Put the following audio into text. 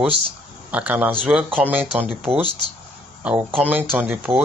I can as well comment on the post. I will comment on the post.